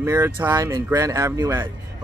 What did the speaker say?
Maritime and Grand Avenue at